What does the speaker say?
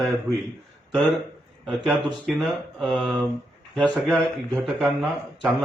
तयार होईल. तर त्या दृष्टीनं ह्या सगळ्या घटकांना चालना.